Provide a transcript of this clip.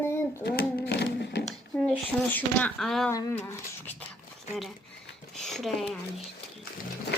Şimdi şunu şuradan alalım mı? Şu kitapları şuraya yerleştirelim.